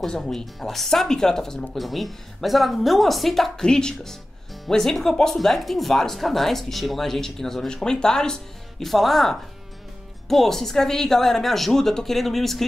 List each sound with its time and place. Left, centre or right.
0.0 s speech: centre
1.7 s a woman's voice: centre
3.6 s a woman's voice: centre
8.8 s a woman's voice: centre